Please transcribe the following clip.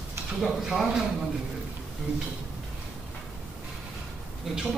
초등학교 4학년만 되더라도 눈독.